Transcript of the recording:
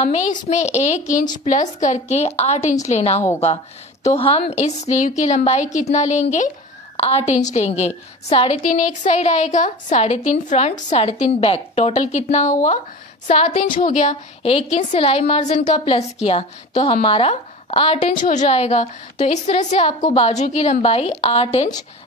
हमें इसमें 1 inch plus करके 8 इंच लेना होगा। तो हम इस स्लीव की लंबाई कितना लेंगे, 8 इंच लेंगे। 3.5 एक साइड आएगा, 3.5 front, 3.5 back, total कितना हुआ, 7 इंच हो गया। 1 इंच सिलाई मार्जिन का प्लस किया तो हमारा 8 इंच हो जाएगा। तो इस तरह से आपको बाजू की लंबाई 8 इंच।